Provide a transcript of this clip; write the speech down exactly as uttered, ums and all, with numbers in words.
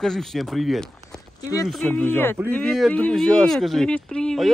Скажи всем привет. Привет, Скажи всем друзьям. Привет, друзья, скажи. Привет, привет.